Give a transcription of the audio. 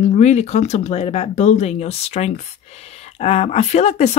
Really contemplate about building your strength. I feel like there's